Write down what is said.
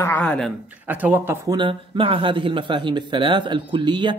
فعالا. أتوقف هنا مع هذه المفاهيم الثلاث: الكلية.